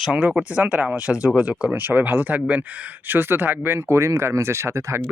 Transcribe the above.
সংগ্রহ করতে চান তারা আমার সাথে যোগাযোগ করবেন। সবাই ভালো থাকবেন, সুস্থ থাকবেন, করিম গার্মেন্টসের সাথে থাকবেন।